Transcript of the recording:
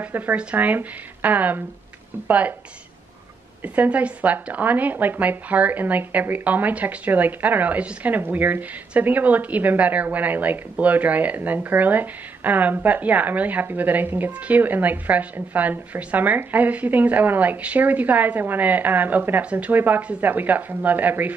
For the first time, but since I slept on it, like my part and like all my texture, like I don't know, it's just kind of weird. So I think it will look even better when I like blow dry it and then curl it. But yeah, I'm really happy with it. I think it's cute and like fresh and fun for summer. I have a few things I want to like share with you guys. I want to open up some toy boxes that we got from Lovevery.